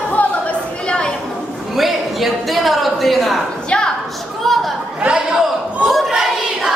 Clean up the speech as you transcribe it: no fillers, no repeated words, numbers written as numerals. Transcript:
Голови схиляємо. Ми єдина родина. Я, школа, Район! Україна!